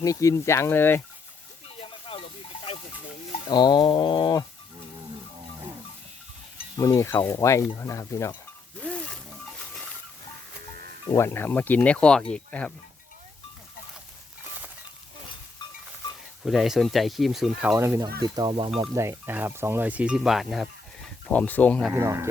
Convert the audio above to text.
นี่กินจังเลย อ๋อ มื้อนี้เขาไว้อยู่นะครับพี่น้อง อ้วนนะครับมากินในคอกอีกนะครับ ผู้ใดสนใจครีมศูนย์เขานะพี่น้องติดต่อบอมอบได้นะครับ240 บาทนะครับ พร้อมส่งนะพี่น้อง